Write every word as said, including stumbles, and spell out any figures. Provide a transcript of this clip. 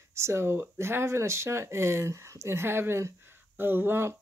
So having a shunt in and having a lump.